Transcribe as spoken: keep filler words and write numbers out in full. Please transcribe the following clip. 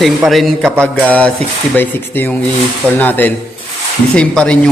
Same pa rin kapag ah, sixty by sixty yung i-install natin. The same pa rin yung